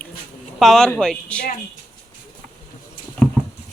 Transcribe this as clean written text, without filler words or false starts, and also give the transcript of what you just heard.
Power white.